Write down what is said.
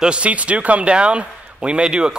Those seats do come down. We may do a